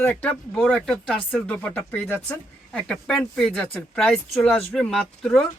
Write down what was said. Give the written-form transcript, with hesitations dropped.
একটা বড় একটা টার্সেল দোপাট্টা পেয়ে যাচ্ছেন, একটা প্যান্ট পেয়ে যাচ্ছেন। প্রাইস চলে আসবে মাত্র।